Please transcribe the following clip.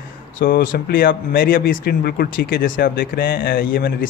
So simply आप, मेरी अभी स्क्रीन बिल्कुल ठीक है जैसे आप देख रहे हैं, ये मैंने।